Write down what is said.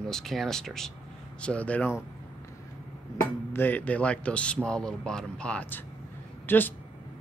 Those canisters. So they don't, they like those small little bottom pots. Just